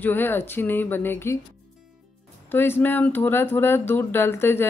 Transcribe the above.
जो है अच्छी नहीं बनेगी। तो इसमें हम थोड़ा थोड़ा दूध डालते जाएंगे।